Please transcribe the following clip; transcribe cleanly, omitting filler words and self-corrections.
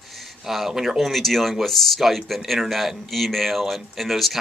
When you're only dealing with Skype and internet and email and those